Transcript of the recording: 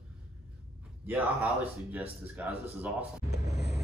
Yeah, I highly suggest this, guys. This is awesome.